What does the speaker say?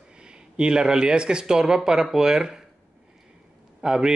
Y la realidad es que estorba para poder abrir.